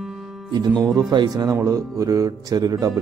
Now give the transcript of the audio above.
200 ഫ്രൈസിനെ നമ്മൾ ഒരു ചെറിയൊരു ടബിൽ.